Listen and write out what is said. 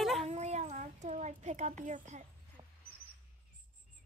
Only allowed to like pick up your pet.